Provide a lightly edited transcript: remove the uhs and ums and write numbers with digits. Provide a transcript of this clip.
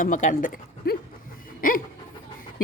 നമ്മ കണ്ട്.